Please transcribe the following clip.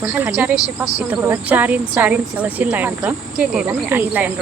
खालच्या रेषेपासून इथं बघा 4 इंचावरती अशी लाईन ड्रॉ करून केलेलं आहे आणि लाईन.